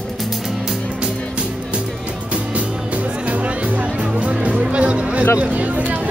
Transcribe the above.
Come.